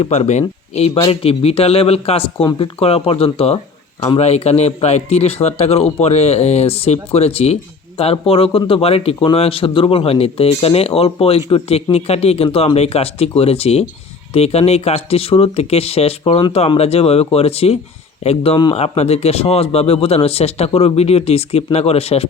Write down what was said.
পারবেন। এই বাড়িটি বিটা লেভেল কাজ কমপ্লিট করা পর্যন্ত আমরা এখানে প্রায় 30,000 টাকার উপরে সেভ করেছি। তারপরেও কিন্তু বাড়িটি কোনো অংশ দুর্বল হয়নি। তো এখানে অল্প একটু টেকনিক খাটিয়ে কিন্তু আমরা এই কাজটি করেছি। তো এখানে এই কাজটি শুরু থেকে শেষ পর্যন্ত আমরা যেভাবে করেছি একদম আপনাদেরকে সহজভাবে বোঝানোর চেষ্টা করব, ভিডিওটি স্কিপ না করে শেষ।